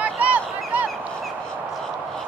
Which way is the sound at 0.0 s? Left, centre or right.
Right.